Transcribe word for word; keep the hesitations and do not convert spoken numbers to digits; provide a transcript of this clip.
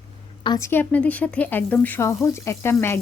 আজকে আপনাদের সাথে একদম সহজ একটা ম্যাগি।